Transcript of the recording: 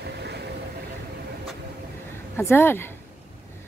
हजुर।